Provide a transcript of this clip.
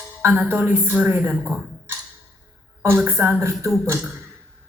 Анатолій Свириденко, Олександр Тупик.